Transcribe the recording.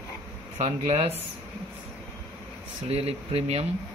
Sunglass, it's really premium.